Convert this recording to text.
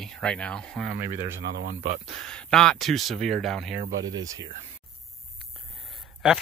Right now. Well, maybe there's another one, but not too severe down here, but it is here. After